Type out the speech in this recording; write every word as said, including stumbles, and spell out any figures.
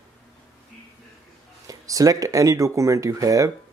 Select any document you have.